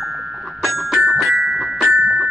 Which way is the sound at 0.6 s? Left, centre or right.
Centre.